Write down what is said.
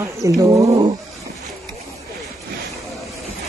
Hello.